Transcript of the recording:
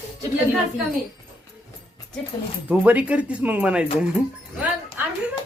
एक घास कमी. तू बरी करतीस मग म्हणायचं. मग आम्ही.